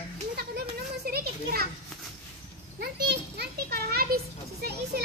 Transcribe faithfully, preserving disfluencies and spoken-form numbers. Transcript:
Minta dulu minum sedikit kira. Nanti, nanti kalau habis sisa isi.